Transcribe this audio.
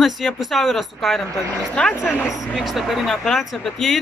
Jie pusiau yra sukarinta administracija, nes vyksta karinė operacija, bet jie.